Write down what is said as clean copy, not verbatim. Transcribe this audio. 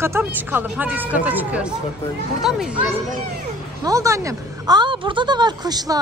Kata mı çıkalım? Hadi üst kata çıkıyoruz. Burada mı izliyoruz? Ne oldu annem? Aa, burada da var kuşlar.